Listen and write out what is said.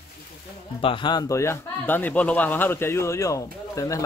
Bajando ya. Dani, ¿vos lo vas a bajar o te ayudo yo? Tenés.